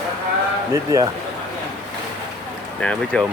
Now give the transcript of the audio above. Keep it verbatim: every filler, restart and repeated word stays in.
นิดเดียว นะผู้ชม